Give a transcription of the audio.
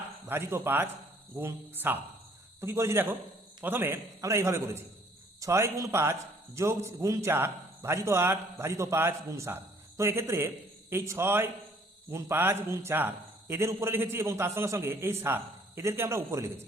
ভাজিত 5 গুণ 7। তো কী করেছি দেখো, প্রথমে আমরা এইভাবে করেছি, 6 গুণ 5 যোগ গুণ 4 ভাজিত 8 ভাজিত 5 গুণ 7। তো এক্ষেত্রে এই 6 গুণ 5 গুণ 4 এদের উপরে লিখেছি এবং তার সঙ্গে সঙ্গে এই 7 এদেরকে আমরা উপরে লিখেছি।